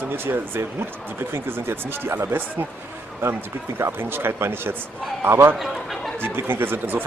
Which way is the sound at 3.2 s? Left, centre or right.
Right.